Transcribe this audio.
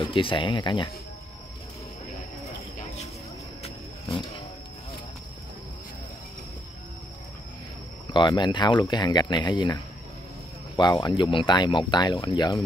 Chia sẻ nha cả nhà. Rồi mấy anh tháo luôn cái hàng gạch này hay gì nè. Wow, anh dùng bằng tay, một tay luôn, anh dỡ.